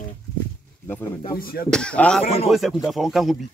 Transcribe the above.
Ah, kɔn sɛ kuntafoɔ nka ho bi.